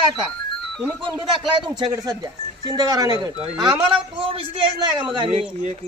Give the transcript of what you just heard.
आता तुम्ही कोण बी दाखलाय तुमच्याकडे सध्या शिंदे घराण्याकडे, आम्हाला ओबीसी द्यायचं नाही का मग आम्ही? एक.